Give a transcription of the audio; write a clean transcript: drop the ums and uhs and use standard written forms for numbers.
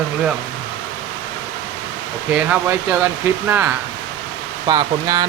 รื่อง โอเคครับไว้เจอกันคลิปหน้า ฝากผลงาน